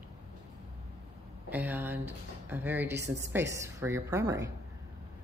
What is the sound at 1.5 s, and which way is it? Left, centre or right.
A woman's voice, centre.